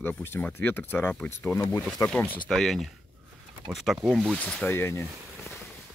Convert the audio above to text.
Допустим, от веток царапается, то оно будет вот в таком состоянии. Вот в таком будет состоянии.